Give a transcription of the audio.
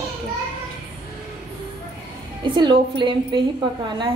इसे low flame पे ही पकाना।